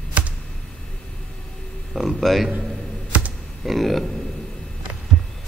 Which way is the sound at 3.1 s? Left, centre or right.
Right.